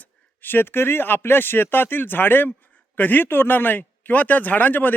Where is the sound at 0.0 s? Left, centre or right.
Left.